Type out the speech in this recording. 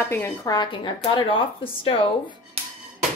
And cracking. I've got it off the stove.